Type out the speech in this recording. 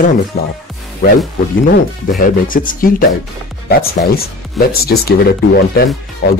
On it now. Well, what do you know? The hair makes it steel type. That's nice. Let's just give it a 2 on 10.